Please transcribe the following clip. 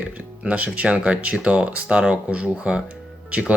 На Шевченка чи то Старого Кожуха, чи.